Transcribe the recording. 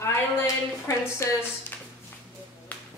Island Princess.